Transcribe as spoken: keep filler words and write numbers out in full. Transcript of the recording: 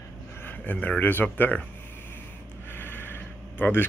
And there it is up there. All these